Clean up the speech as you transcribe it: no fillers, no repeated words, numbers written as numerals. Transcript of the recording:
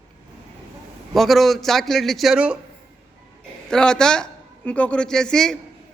ఒకరు చాక్లెట్లు ఇచ్చారు, తర్వాత ఇంకొకరు వచ్చేసి.